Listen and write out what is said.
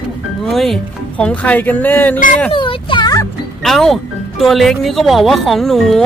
เฮ้ย ของใครกันแน่เนี่ย หนูจ๋า เอ้า ตัวเล็กนี่ก็บอกว่าของหนู